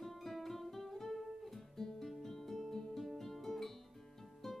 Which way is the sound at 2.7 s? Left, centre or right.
Centre.